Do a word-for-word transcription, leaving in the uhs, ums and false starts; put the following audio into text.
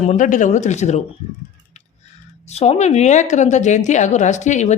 ಮುನ್ರೆಡ್ಡಿರವರು ತಿಳಿಸಿದರು. ಸ್ವಾಮಿ ವಿವೇಕಾನಂದ ಜಯಂತಿ ಹಾಗೂ ರಾಷ್ಟ್ರೀಯ ಯುವ.